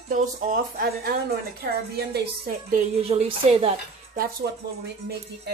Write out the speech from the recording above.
Those off. I don't know, in the Caribbean they usually say that that's what will make the